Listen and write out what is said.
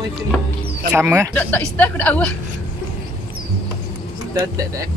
Sama. Tak istar aku dak tahu lah. Istar tak.